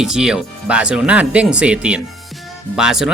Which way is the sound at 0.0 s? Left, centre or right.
Centre.